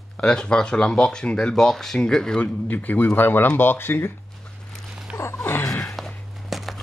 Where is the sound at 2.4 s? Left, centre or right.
Left.